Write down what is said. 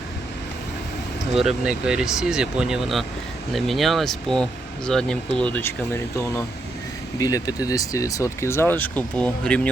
Виробник IRC, з Японії вона не мінялась, по заднім колодочкам орієнтовно біля 50% залишку, по ремню.